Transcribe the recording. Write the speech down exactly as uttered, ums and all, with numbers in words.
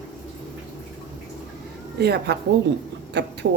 เนี่ยผักบุ้งกับถั่ว